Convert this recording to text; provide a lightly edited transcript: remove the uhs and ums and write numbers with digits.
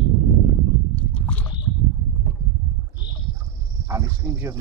A myslím, že v